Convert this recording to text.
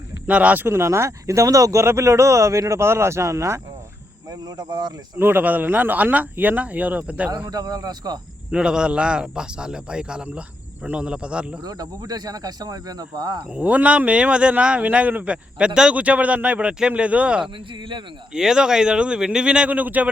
నా రాసుకుంది నాన్న. ఇంతకుముందు ఒక గొర్రె పిల్లోడు 1116 రాసిన అన్న. మేము 116 ఇస్తాం. 116 అన్న. ఇయన్న ఎవరు పెద్ద? 116 రాసుకో. 116 బా సార్లే బా, ఈ కాలంలో 216. ఇప్పుడు డబ్బు పుట్టే చాలా కష్టం అయిపోయిందప్పా. ఊనా మేము అదేనా వినాయకుడు పెద్దది కూర్చోబెడతా ఇప్పుడు అట్లేం లేదు. మించి ఇలేము ఇంకా. ఏదో ఒక 5 అడుగులు వెండి వినాయకుడిని కూర్చోబెడతా.